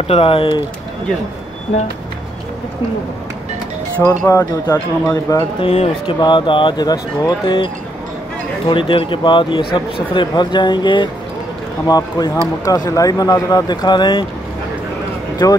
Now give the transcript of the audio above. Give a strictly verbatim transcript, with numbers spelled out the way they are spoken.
रहा है शोरबा जो चाचू हमारे बैठते हैं। उसके बाद आज रश बहुत है, थोड़ी देर के बाद ये सब सफ़रे भर जाएंगे। हम आपको यहाँ मक्का से लाइव मनाजरात दिखा रहे हैं। जो।